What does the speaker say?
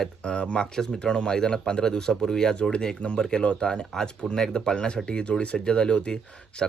मागच्याच मित्रांनो मैदानात 15 दिवसापूर्वी या जोडीने एक नंबर केला होता आणि आज पुन्हा एकदा पाळण्यासाठी ही जोडी सज्ज झाली होती.